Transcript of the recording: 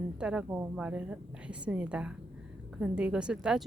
따라고 말을 했습니다. 그런데 이것을 따주.